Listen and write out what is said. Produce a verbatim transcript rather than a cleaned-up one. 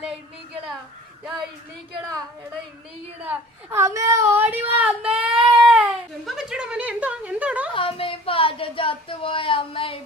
എണ്ണീക്കടാ, ഞാൻ എണ്ണീക്കടാ, എടാ എണ്ണീക്കടാ. അമ്മേ, ഓടി വാ അമ്മേ. എന്താ പറ്റിയടാ മോനെ? എന്താ എന്താടാ? അമ്മേ, പാറ്റ ചത്തുപോയ അമ്മേ.